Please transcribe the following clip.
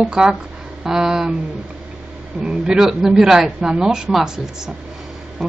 Как набирает на нож маслица.